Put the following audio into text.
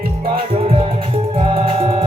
Panduranga.